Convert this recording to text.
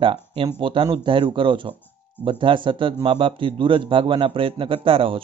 એમ પોતાનું જ ધાર્યું કરો છો. બધા સતત મા બાપથી દૂર જ ભાગવાના પ્રયત્ન કરતા રહો છો.